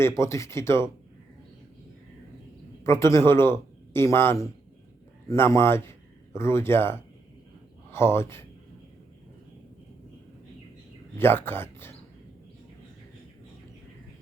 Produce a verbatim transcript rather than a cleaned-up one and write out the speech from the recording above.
প্রতিষ্ঠিত। প্রথমে হলো ঈমান, নামাজ, রোজা, হজ, জাকাত।